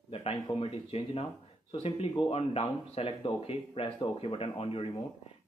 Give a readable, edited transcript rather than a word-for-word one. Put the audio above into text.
The time format is changed now. So simply go on down, select the OK, press the OK button on your remote.